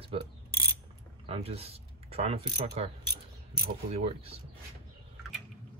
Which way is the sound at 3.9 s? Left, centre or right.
Right.